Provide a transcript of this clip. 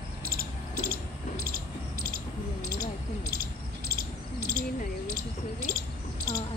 Di na yung masusuri.